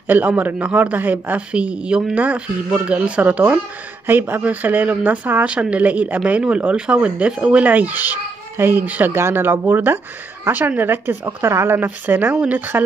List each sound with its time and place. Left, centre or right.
0.1 s speech: right
4.1 s speech: right